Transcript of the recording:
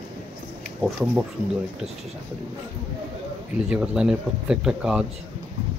অসম্ভব সুন্দর একটা স্টেশন তৈরি করছে। এলিজাবেথ লাইনের প্রত্যেকটা কাজ।